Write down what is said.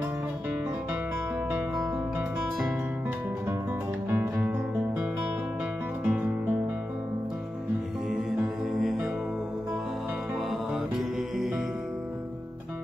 He leo awake.